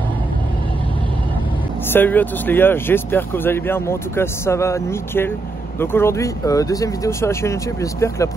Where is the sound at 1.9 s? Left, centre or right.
Centre.